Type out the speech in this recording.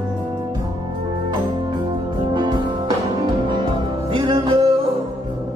You don't know.